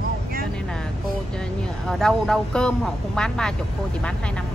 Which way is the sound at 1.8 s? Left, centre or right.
Centre.